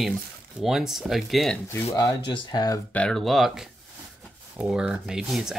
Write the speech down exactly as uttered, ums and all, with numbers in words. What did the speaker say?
Once again, do I just have better luck? Or maybe it's